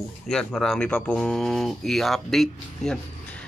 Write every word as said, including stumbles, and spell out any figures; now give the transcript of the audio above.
Yan, marami pa pong i-update. Yan.